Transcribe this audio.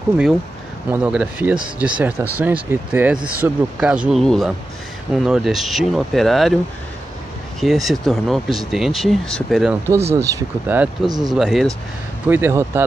Mil monografias, dissertações e teses sobre o caso Lula, um nordestino operário que se tornou presidente, superando todas as dificuldades, todas as barreiras, foi derrotado.